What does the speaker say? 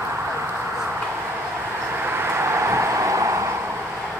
(no speech)